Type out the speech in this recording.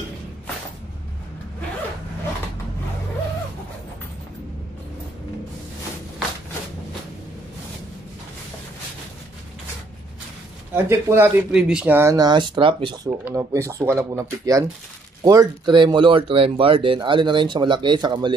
Check po natin yung previous niya na strap. May suksukan na po ng pick yan. Chord, tremolo or trembar. Then, alin na rin sa malaki, sa maliit.